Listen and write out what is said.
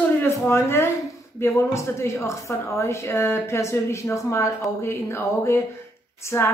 So, liebe Freunde, wir wollen uns natürlich auch von euch persönlich nochmal Auge in Auge, Zahn.